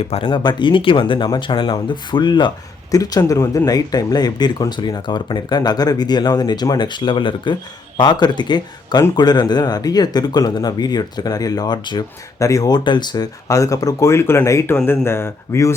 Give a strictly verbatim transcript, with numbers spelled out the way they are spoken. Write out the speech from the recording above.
பாருங்கள். பட் இன்னைக்கு வந்து நம்ம சேனலில் வந்து ஃபுல்லாக திருச்செந்தூர் வந்து நைட் டைமில் எப்படி இருக்கும்னு சொல்லி நான் கவர் பண்ணியிருக்கேன். நகர வீதியெல்லாம் வந்து நிஜமாக நெக்ஸ்ட் லெவலில் இருக்குது. பார்க்குறதுக்கே கண் குளிர் இருந்தது. நிறைய தெருக்கள் வந்து நான் வீடியோ எடுத்திருக்கேன். நிறைய லாட்ஜு, நிறைய ஹோட்டல்ஸு, அதுக்கப்புறம் கோயிலுக்குள்ளே நைட்டு வந்து இந்த வியூஸ்.